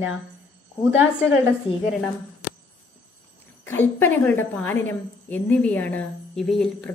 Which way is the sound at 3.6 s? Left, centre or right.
Centre.